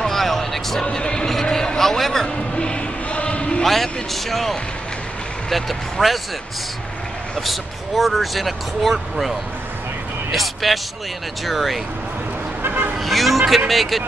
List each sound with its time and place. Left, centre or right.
0.0 s a sound: centre
2.5 s a sound: left
3.6 s speech: centre
7.3 s speech: centre
10.3 s speech: centre
12.6 s vehicle: right
13.0 s speech: centre